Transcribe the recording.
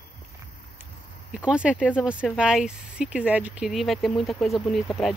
E com certeza você vai, se quiser adquirir, vai ter muita coisa bonita para